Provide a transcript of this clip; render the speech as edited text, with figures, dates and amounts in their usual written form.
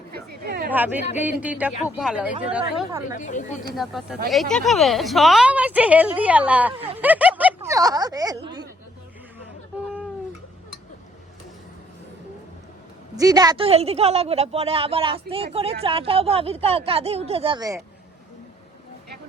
ভাবির গ্রিন টিটা খুব ভালো হয়েছে, দেখো পুদিনা পাতা। এইটা খাবে, সব আছে হেলদি আলা, সব হেলদি। জি না, এত হেলদি খাওয়া লাগবে না, পরে আবার আস্তে করে চাটাও ভাবির কাঁধে উঠে যাবে।